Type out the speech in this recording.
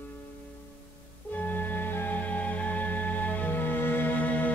(no speech)